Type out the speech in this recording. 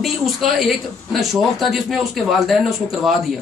भी उसका एक ना शौक था जिसमें उसके वालिदैन ने उसको करवा दिया।